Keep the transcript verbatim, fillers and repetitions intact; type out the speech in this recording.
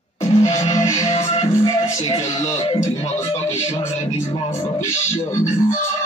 Take a look, these motherfuckers running, these motherfuckers shook.